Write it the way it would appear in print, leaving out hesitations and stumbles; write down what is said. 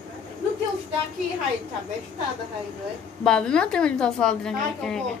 Não tem uns daqui, Raí, tá bestada, Raí, não é? Babi, não tem onde tá só dentro. Ai, que eu vou.